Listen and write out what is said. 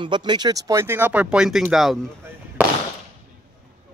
But make sure it's pointing up or pointing down.